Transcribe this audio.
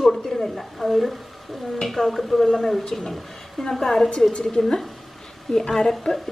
കൊടുത്തിരുന്നില്ല, അതൊരു കാൽ കപ്പ് വെള്ളമേ ഒഴിച്ചിരുന്നുള്ളൂ. ഇനി നമുക്ക് അരച്ച് വെച്ചിരിക്കുന്ന ഈ അരപ്പ്.